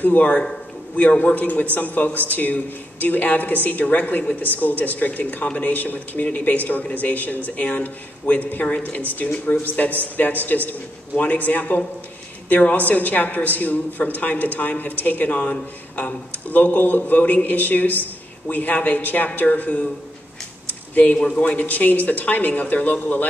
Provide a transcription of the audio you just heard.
We are working with some folks to do advocacy directly with the school district in combination with community-based organizations and with parent and student groups. That's just one example. There are also chapters who, from time to time, have taken on local voting issues. We have a chapter who they were going to change the timing of their local election.